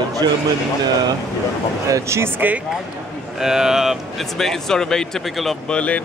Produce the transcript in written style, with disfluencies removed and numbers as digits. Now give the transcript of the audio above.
German cheesecake. It's sort of very typical of Berlin.